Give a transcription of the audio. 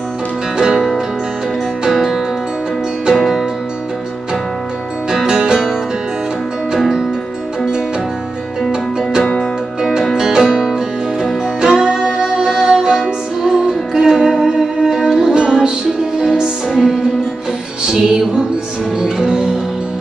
I once had a girl, or should I say, she once had a girl.